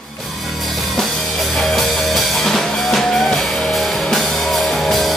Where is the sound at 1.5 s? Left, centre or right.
Centre.